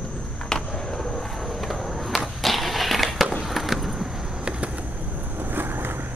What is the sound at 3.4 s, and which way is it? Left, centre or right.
Vehicle, centre.